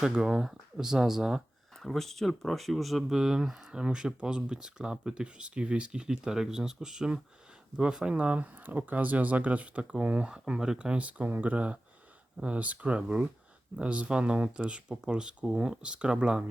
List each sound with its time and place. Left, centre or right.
0.0 s speech: centre
1.8 s speech: centre